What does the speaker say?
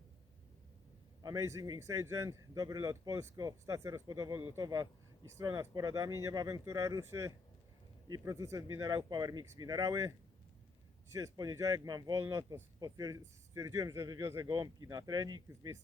Amazing Wings Agent, Dobry Lot Polsko, stacja rozpłodowo-lotowa i strona z poradami niebawem, która ruszy, i producent minerałów Power Mix Minerały. Dzisiaj jest poniedziałek, mam wolno, to stwierdziłem, że wywiozę gołąbki na trening z miejsca.